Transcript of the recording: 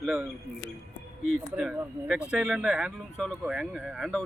ఈ textile and handlooms వాళ్ళకు hand over.